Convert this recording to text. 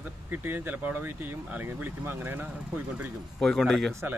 കിട്ടുകയും ചിലപ്പോൾ അവിടെ വെയിറ്റ് ചെയ്യും, അല്ലെങ്കിൽ വിളിക്കുമ്പോൾ അങ്ങനെ അങ്ങനെ പോയിക്കൊണ്ടിരിക്കും. പോയിക്കൊണ്ടിരിക്കും. സ്ഥലം.